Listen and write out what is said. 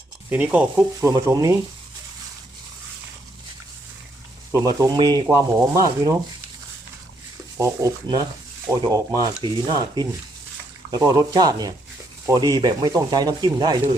ทีนี้ก็คลุกส่วนผสมนี้ ส่วนผสมมีความหอมมากพี่น้อง พออบนะก็จะออกมาสีน่ากิน แล้วก็รสชาติเนี่ยก็ดีแบบไม่ต้องใช้น้ำจิ้มได้เลย